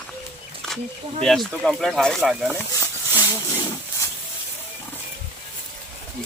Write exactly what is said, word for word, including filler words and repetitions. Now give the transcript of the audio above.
ભેંસ તો કમ્પ્લીટ સારી લાગે ને.